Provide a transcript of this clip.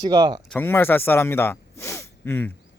날씨가 정말 쌀쌀합니다.